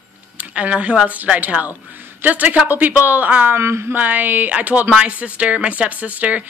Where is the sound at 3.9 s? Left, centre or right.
Right.